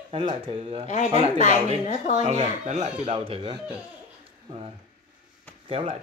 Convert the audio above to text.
Đánh lại thử. Đây, đánh bài này nữa thôi nha. Đánh lại từ đầu thử. Kéo lại.